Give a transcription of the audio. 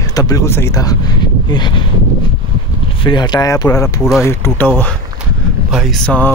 तब बिल्कुल सही था ये, फिर हटाया पूरा पूरा ये टूटा हुआ भाई साहब।